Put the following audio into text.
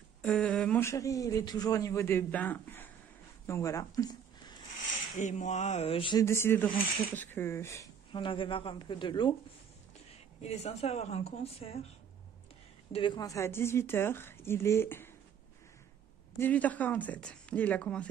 Mon chéri, il est toujours au niveau des bains. Donc voilà. Et moi, j'ai décidé de rentrer parce que j'en avais marre un peu de l'eau. Il est censé avoir un concert. Il devait commencer à 18h. Il est 18h47. Il a commencé.